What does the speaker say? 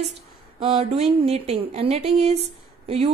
Doing knitting, and knitting is used.